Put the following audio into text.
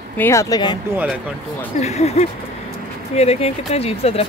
नहीं हाथ लगाएं। कांटों वाला है, कांटों वाला। ये देखें कितना अजीब सा दरख्त।